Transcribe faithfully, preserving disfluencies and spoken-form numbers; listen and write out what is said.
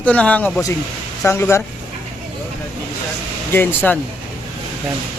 Ito na hango, bossing. Saang lugar? Gensan. Yan.